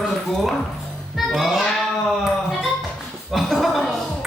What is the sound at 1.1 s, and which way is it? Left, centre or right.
Music, centre.